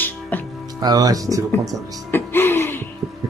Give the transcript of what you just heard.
Ah ouais, j'ai dit le compte en plus.